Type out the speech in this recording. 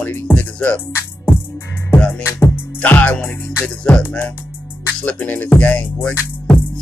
One of these niggas up. You know what I mean? Die one of these niggas up, man. We slipping in this game, boy.